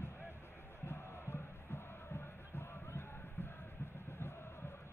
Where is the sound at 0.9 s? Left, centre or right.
Left.